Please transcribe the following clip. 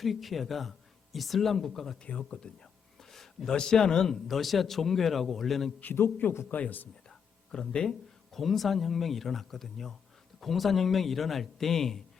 튀르키예가 이슬람 국가가 되었거든요. 러시아는 러시아 정교회라고 원래는 기독교 국가였습니다. 그런데 공산혁명이 일어났거든요. 공산혁명이 일어날 때